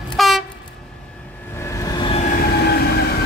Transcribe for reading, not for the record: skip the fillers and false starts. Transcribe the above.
(no speech)